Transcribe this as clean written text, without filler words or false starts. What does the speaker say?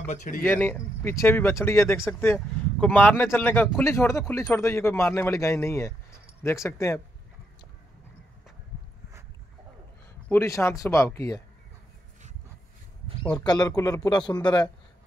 बछड़ी ये नहीं, पीछे भी बछड़ी है, देख सकते हैं। कोई मारने चलने का, खुली छोड़ दो, खुली छोड़ दो, ये कोई मारने वाली गाय नहीं है। देख सकते हैं पूरी शांत स्वभाव की है और कलर कुलर पूरा सुंदर है।